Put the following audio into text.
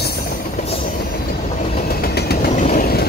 (no speech)